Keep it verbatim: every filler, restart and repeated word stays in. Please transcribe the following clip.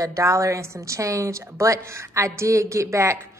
A dollar and some change, but I did get back.